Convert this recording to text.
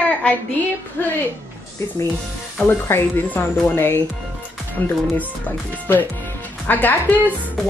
I did put this me. I look crazy. That's why I'm doing this like this. But I got this.